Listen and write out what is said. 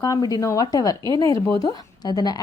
ಕಾಮಿಡಿನೋ, what ever ಏನೇ ಇರ್ಬೋದು, ಅದನ್ನು.